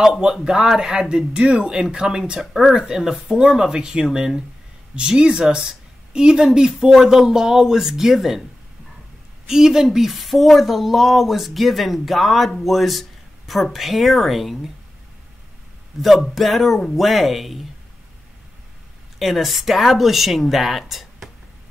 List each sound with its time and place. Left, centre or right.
0.0 s speech: centre
9.5 s speech: centre
16.2 s speech: centre
19.1 s speech: centre